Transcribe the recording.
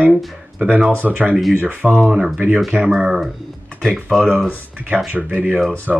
But then also trying to use your phone or video camera to take photos, to capture video. So.